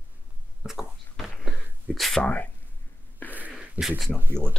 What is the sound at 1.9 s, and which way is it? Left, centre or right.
Speech, centre.